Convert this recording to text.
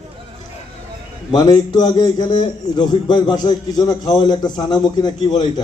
মানে একটু আগে এখানে রফিক ভাইয়ের বাসায় কি যেন খাওয়াইলো, একটা সানামুখী না কি বলে এটা।